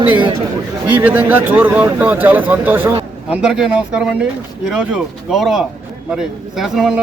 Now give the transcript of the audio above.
ఈ విధంగా చూరుకోవటం చాలా సంతోషం. అందరికీ నమస్కారం అండి. ఈరోజు గౌరవ మరి శాసనమండలి.